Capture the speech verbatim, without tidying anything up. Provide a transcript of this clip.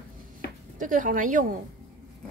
这个好难用哦。